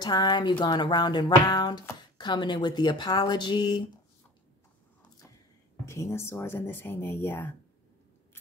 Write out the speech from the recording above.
Time. You've gone around and round, coming in with the apology. King of Swords and this Hangman, yeah.